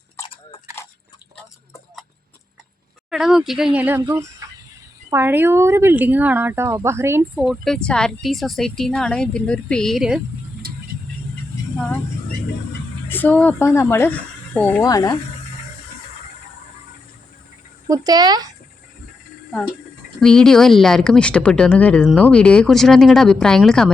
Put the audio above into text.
ഇവിടെ നോക്കിക്കഴിഞ്ഞാൽ നമുക്ക് പഴയൊരു ബിൽഡിങ് കാണാം കേട്ടോ. Bahrain fort charity society എന്നാണ് ഇതിന്റെ ഒരു പേര്. സോ അപ്പോൾ നമ്മൾ പോവാണ് മുത്തേ. വീഡിയോ എല്ലാവർക്കും ഇഷ്ടപ്പെട്ടു എന്ന് കരുതുന്നു. വീഡിയോയെക്കുറിച്ചുള്ള നിങ്ങളുടെ അഭിപ്രായങ്ങൾ കമൻറ്റ്.